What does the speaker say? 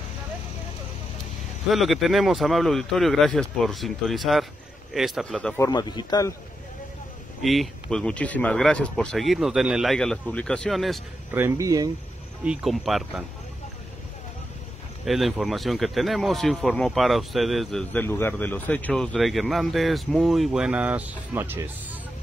Eso es lo que tenemos, amable auditorio. Gracias por sintonizar esta plataforma digital. Y pues muchísimas gracias por seguirnos. Denle like a las publicaciones, reenvíen y compartan. Es la información que tenemos. Informó para ustedes desde el lugar de los hechos Drake Hernández. Muy buenas noches.